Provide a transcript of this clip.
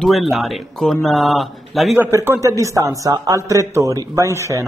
Duellare con la Vigor Perconte a distanza al Tre Torri, va in scena.